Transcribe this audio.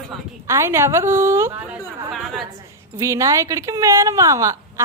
ఆయన ఎవరు? వినాయకుడికి మేనమామ.